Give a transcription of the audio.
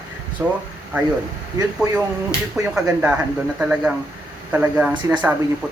So, ayun. Yun po yung kagandahan doon na talagang sinasabi niyo po.